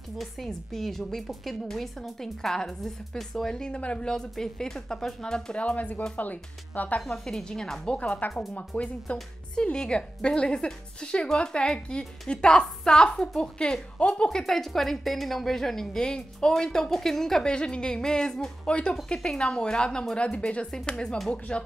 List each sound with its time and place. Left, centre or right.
0.5 s a woman's voice: centre
3.5 s speech: centre
4.1 s a woman's voice: centre
5.8 s speech: left
7.1 s a woman's voice: centre
8.5 s speech: left
9.6 s speech: left
14.4 s a woman's voice: centre
17.4 s speech: left
18.7 s speech: left